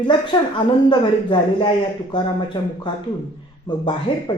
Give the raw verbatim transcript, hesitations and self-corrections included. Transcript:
विलक्षण आनंदभरीत झालेल्या या तुकारामाच्या मुखातून मग बाहेर पडले.